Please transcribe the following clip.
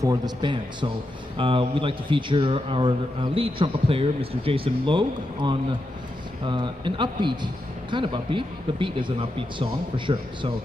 For this band. So we'd like to feature our lead trumpet player, Mr. Jason Logue, on an upbeat, kind of upbeat. The beat is an upbeat song for sure. So.